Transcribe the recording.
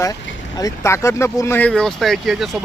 आहे आणि ताकदनं पूर्ण हे व्यवस्था याची याच्यासोबत.